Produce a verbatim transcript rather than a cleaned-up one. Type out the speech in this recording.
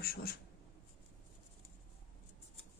Ușor.